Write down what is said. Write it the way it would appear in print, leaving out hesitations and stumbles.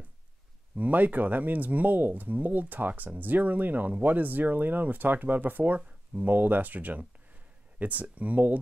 Myco, that means mold, mold toxin. Zearalenone, what is zearalenone? We've talked about it before. Mold estrogen. It's mold